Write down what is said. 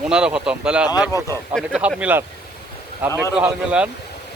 ওনারও প্রথম। তাহলে আপনি একটু হাত মিলান, আপনি একটু হাত মিলান।